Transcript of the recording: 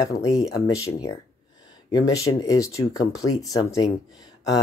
Definitely a mission here. Your mission is to complete something.